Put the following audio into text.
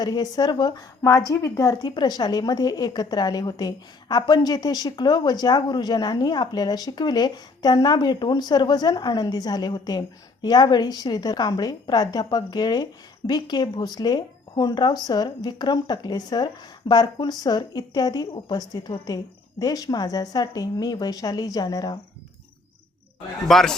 हे सर्व माजी विद्यार्थी प्रशालेमध्ये एकत्र आले होते. आपण जेथे शिकलो व ज्या गुरुजनांनी आपल्याला शिकविले त्यांना भेटून सर्वजण आनंदी झाले होते. यावेळी श्रीधर कांबळे, प्राध्यापक गेळे, बी. के. Bhosale, Honrao sir, Vikram Takle sir, Barkul sir इत्यादी उपस्थित होते. देश माझासाठी मी वैशाली जानराव. बार्शी.